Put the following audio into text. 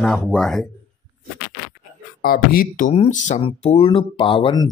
हुआ है। अभी तुम संपूर्ण पावन।